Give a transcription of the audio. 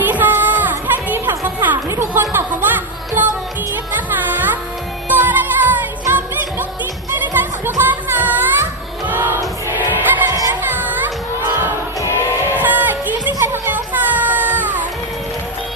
ดีค่ะ ถ้ากีฟถามคำถามให้ทุกคนตอบคำว่ากลมกีฟนะคะ ตัวอะไรเอ่ยชอบกลิ้งดุ๊กดิ๊กในใจของทุกคนคะ อะไรนะคะ ค่ะกีฟที่เคยทำแล้วค่ะ